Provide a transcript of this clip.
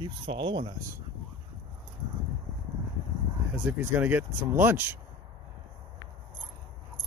Keeps following us. As if he's going to get some lunch.